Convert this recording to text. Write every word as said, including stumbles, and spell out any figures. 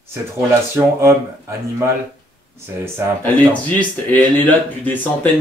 Cette relation homme-animal, c'est c'est important. Elle existe et elle est là depuis des centaines.